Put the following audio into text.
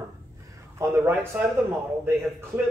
On the right side of the model, they have clipped